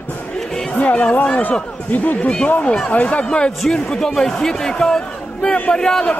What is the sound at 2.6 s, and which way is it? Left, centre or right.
Speech, left.